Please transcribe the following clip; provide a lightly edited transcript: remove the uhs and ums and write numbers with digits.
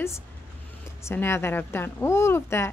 So now that I've done all of that,